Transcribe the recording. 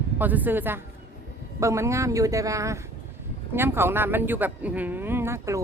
พอซื่อๆจ้ะ เบิ่งมันงามอยู่แต่ว่ายามเข้าห้องน้ำมันอยู่แบบ อื้อหือ น่ากลัว